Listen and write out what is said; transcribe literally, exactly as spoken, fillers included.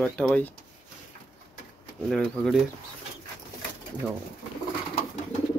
बैठा भाई, ले भाई पकड़िए।